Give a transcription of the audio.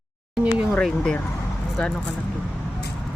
Nyo yung reindeer. Kung gaano kalaki.